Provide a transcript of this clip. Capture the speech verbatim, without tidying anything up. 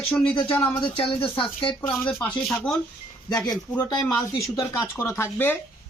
নিতে চান, আমাদের চ্যানেলটা সাবস্ক্রাইব করে আমাদের পাশেই থাকুন। দেখেন, পুরোটাই মাল্টি সুতার কাজ করা থাকবে।